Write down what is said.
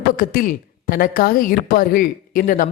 பக்கத்தில் தனக்காக இருப்பார்கள் என்ற.